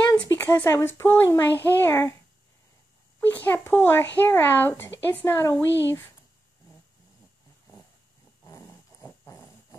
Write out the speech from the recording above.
Hands because I was pulling my hair. We can't pull our hair out. It's not a weave.